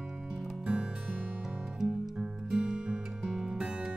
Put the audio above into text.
(no speech)